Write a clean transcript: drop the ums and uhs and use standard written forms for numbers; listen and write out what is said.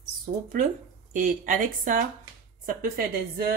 Souple. Et avec ça, ça peut faire des heures.